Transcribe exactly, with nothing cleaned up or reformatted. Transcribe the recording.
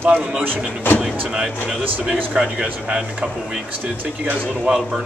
A lot of emotion in the building tonight. You know, this is the biggest crowd you guys have had in a couple weeks. Did it take you guys a little while to burn